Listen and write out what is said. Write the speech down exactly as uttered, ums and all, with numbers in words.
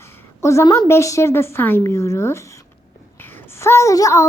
O zaman beşleri de saymıyoruz. Sadece